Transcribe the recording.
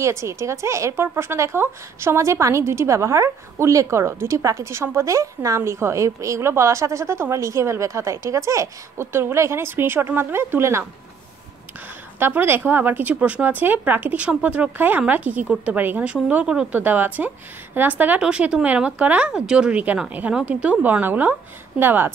দিয়েছি, ঠিক আছে। এরপর প্রশ্ন দেখো, সমাজে পানির দুটি ব্যবহার উল্লেখ করো, দুটি প্রাকৃতিক সম্পদের নাম লিখো। এগুলো বলার সাথে সাথে তোমরা লিখে ফেলবে খাতায়, ঠিক আছে। উত্তরগুলো এখানে স্ক্রিনশটের মাধ্যমে তুলে নাও। তারপরে দেখো আবার কিছু প্রশ্ন আছে, প্রাকৃতিক সম্পদ রক্ষায় আমরা কি কি করতে পারি, এখানে সুন্দর করে উত্তর দেওয়া আছে। রাস্তাঘাট ও সেতু মেরামত করা জরুরি কেন, এখানেও কিন্তু বর্ণনাগুলো দেওয়া আছে।